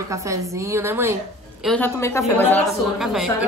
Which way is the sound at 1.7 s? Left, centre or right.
Centre.